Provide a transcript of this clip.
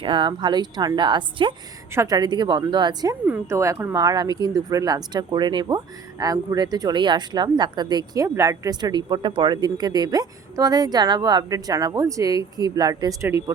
ভালোই ঠান্ডা আসছে, সব চারিদিকে বন্ধ আছে। তো এখন মা আর আমি কিন্তু দুপুরের লাঞ্চটা করে নেব। ঘুরে তো চলেই আসলাম ডাক্তার দেখিয়ে, ব্লাড টেস্টের রিপোর্টটা পরের দিনকে দেবে, তোমাদের জানাবো, আপডেট জানাবো যে কি ব্লাড টেস্টের রিপোর্ট।